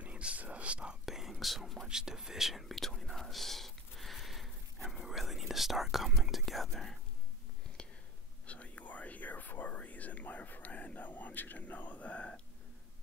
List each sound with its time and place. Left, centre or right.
0.0 s whispering: centre
1.0 s whispering: centre
7.8 s a sound: centre
8.5 s whispering: centre